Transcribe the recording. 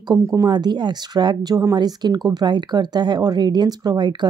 Kumkumadi extract जो हमारी skin को ब्राइट करता है और रेडियंस प्रोवाइड करता।